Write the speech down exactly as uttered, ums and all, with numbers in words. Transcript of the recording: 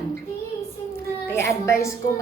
Kaya advice ko.